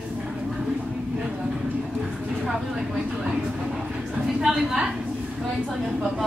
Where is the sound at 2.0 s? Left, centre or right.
Centre.